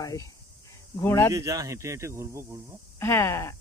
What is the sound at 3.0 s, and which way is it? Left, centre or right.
Speech, centre.